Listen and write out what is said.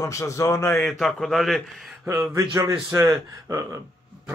Sezone i tako dalje. Viđali se.